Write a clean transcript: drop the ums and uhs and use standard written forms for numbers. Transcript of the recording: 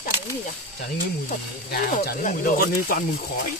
Chả thấy gì nhỉ? Chả thấy mùi gà, chả thấy mùi đâu. Con này toàn mùi khói.